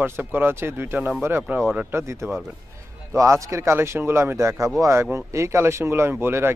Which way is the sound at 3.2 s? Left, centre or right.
Right.